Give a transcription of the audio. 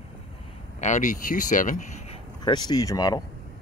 Audi Q7 Prestige model.